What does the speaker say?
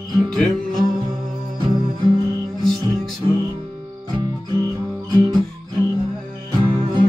Dim lights, thick smoke, and loud.